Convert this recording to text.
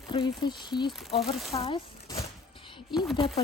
36 оверсайз. І йде.